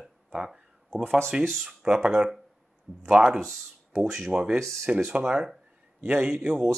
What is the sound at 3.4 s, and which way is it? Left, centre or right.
Speech, centre.